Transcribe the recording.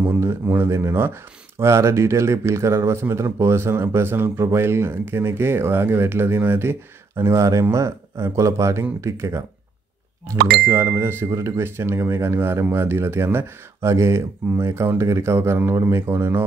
මුහුණ දෙන්න වෙනවා. ඔයා අර ඩීටේල් එක ෆිල් කරාට පස්සේ මෙතන පර්සනල් ප්‍රොෆයිල් කියන එකේ ඔයාගේ වැටිලා තියෙනවා ඇති අනිවාර්යයෙන්ම කොළ පාටින් ටික් එකක්. ඊට පස්සේ ඔයාලා මෙතන සිකියුරිටි ක්වෙස්චන් එක මේක අනිවාර්යයෙන්ම ඔයා දීලා තියන්න. ඔයාගේ ඇකවුන්ට් එක රිකවර් කරනකොට මේක ඕන වෙනවා.